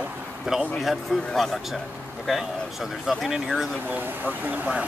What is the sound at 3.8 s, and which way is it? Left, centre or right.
Speech, right.